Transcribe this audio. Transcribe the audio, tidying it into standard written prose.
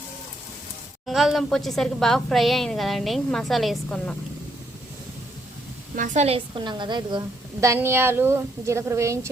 బంగాళదుంప వచ్చేసరికి బాగా ఫ్రై అయింది కదండి. మసాలా వేసుకున్నాం కదా, ఇదిగో ధనియాలు జీలకర్ర వేయించి.